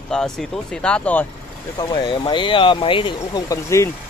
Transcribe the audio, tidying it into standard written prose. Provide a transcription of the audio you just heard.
Xì tút xì tát rồi, chứ không phải máy thì cũng không còn zin.